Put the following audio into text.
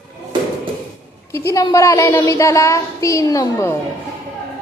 किती नंबर आलाय नमिताला? 3 नंबर.